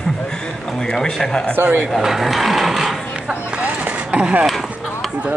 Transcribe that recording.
I'm like, I wish I had. Sorry.